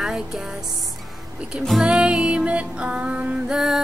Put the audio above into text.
I guess we can blame it on the